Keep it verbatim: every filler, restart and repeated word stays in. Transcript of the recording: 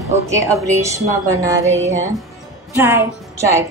Okay, अब रेशमा बना रही है। ट्राई। ट्राई।